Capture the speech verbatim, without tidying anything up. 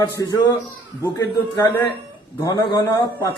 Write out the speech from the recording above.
শিশু বুকের দুধ খাইলে ঘন ঘন।